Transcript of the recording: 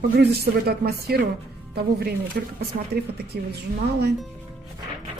Погрузишься в эту атмосферу того времени, только посмотрев вот такие вот журналы.